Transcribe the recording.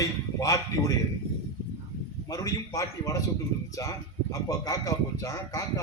பாட்டி உடையது. மறுபடியும் பாட்டி வடை சுட்டு இருந்துச்சான். அப்ப காக்கா போச்சான். காக்கா.